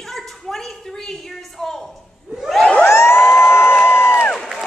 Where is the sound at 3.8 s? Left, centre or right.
Left.